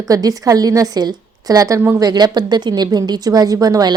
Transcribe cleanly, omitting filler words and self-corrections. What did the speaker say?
कधीच खाल्ली नसेल. चला तर मग वेगळ्या पद्धतीने भेंडीची भाजी बनवायला.